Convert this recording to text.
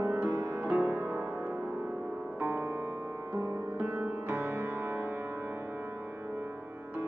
(no speech)